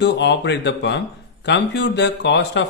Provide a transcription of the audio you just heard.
To operate the pump, compute the cost of